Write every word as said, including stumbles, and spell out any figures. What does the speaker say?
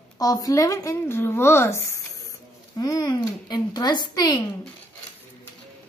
Of eleven in reverse. Hmm, interesting.